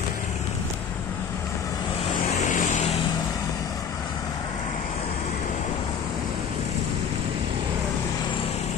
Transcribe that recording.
(no speech)